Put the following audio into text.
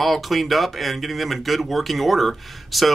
All cleaned up and getting them in good working order. So